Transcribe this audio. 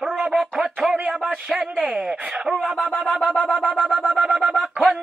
Robokotoria Bashende. Rababababababababababababa.